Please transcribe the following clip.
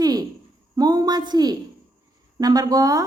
মৌমাছি। নাম্বার গ।